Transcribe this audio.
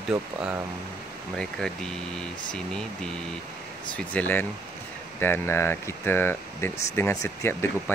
Hidup mereka di sini di Switzerland dan kita dengan setiap degupan.